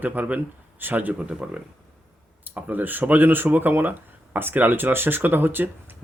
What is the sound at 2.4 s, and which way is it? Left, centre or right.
Speech, right.